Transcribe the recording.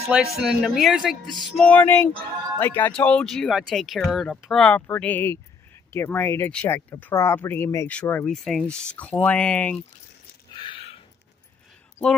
Listening to music this morning. Like I told you, I take care of the property. Getting ready to check the property, make sure everything's clean. Little